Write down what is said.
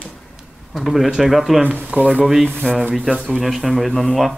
Dobrý večer, gratulujem kolegovi k víťazstvu dnešnému 1-0.